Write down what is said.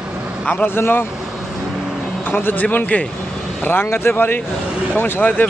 আমরা যেন আমাদের জীবনকে রাঙাতে পারি এবং সাজাতে।